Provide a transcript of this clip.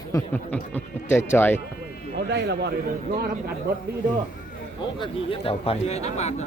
ใจจอย เอาได้ละบ่ได้เลยนอนทำกันเบิดนี่เด้อ 9,000